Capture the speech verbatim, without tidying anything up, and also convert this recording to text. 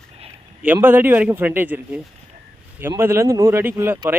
எண்பது அடி வரைக்கும் ஃப்ரண்டேஜ் இருக்குது. எண்பதுலேருந்து நூறு அடிக்குள்ளே குறைய.